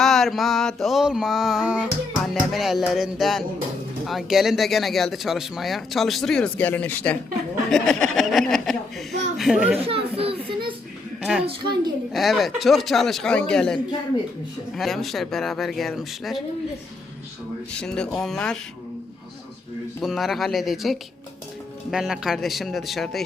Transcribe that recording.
Sarma dolma. Annemin ellerinden. Ha, gelin de gene geldi çalışmaya. Çalıştırıyoruz gelin işte. Bak, çok şanslısınız. Çalışkan gelin. Evet, çok çalışkan gelin. İnkar mı etmişiz? Gelmişler, beraber gelmişler. Şimdi onlar bunları halledecek. Benle kardeşim de dışarıda.